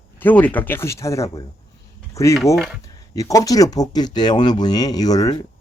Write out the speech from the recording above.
태우니까 깨끗이 타더라고요. 그리고 이 껍질을 벗길 때 어느 분이 이거를